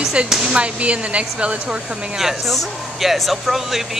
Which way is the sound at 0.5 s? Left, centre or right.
Right.